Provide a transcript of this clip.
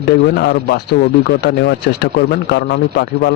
দেখবেন আর বাস্তব অভিজ্ঞতা নেওয়ার চেষ্টা করবেন, কারণ আমি পাখি পালন।